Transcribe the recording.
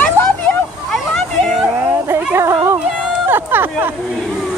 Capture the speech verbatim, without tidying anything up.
I love you! I love you! There they go.